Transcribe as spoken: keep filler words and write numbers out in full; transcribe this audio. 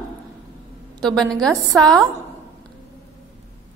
तो बनेगा सा।